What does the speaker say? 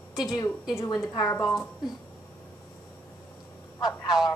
Did you win the Powerball? What power?